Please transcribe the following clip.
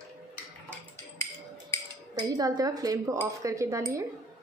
दही डालते वक्त फ्लेम को ऑफ करके डालिए।